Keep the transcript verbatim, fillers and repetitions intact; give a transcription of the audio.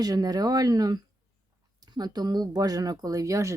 Нереально. Тому бажано, коли в'яжете,